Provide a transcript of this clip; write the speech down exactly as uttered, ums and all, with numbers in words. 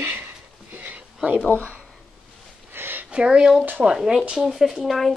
Label. Very old toy, nineteen fifty-nine.